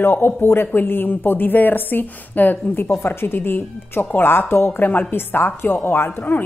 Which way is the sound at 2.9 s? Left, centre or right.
Left.